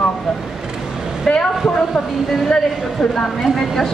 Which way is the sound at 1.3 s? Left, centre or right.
Centre.